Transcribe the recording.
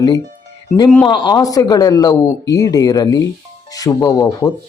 ನಿಮ್ಮ ಆಸೆಗಳೆಲ್ಲವೂ ಈಡೇರಲಿ, ಶುಭವ ಹೊತ್ತು.